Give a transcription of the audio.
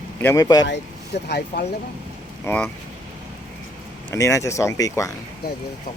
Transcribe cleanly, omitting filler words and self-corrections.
ยังไม่เปิด จะถ่ายฟันแล้วมั้ง อ๋อ อันนี้น่าจะ2 ปีกว่า ได้จะ2